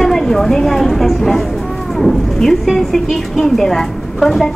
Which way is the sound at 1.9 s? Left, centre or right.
Centre.